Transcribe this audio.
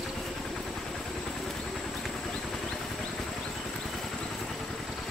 (no speech)